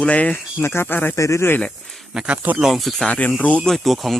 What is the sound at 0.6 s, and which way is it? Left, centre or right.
Speech, left.